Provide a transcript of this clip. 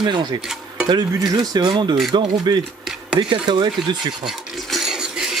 Mélanger. Là, le but du jeu, c'est vraiment d'enrober les cacahuètes de sucre.